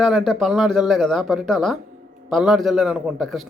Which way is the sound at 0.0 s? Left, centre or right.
Centre.